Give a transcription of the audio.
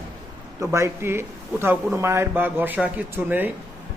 তো বাইকটি কোথাও কোনো মায়ের বা ঘষা কিচ্ছু নেই।